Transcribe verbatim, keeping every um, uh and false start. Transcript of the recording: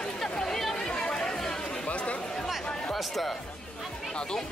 ¿Pasta? Pasta. ¿Atún?